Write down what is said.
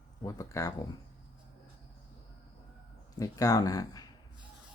โอ้ยปากกาผม เลข9นะฮะ